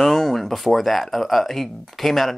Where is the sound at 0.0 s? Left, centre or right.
Centre.